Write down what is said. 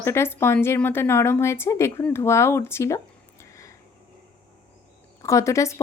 কতটা স্পঞ্জের মতো নরম হয়েছে দেখুন, ধোঁয়াও উঠছিল, কতটা।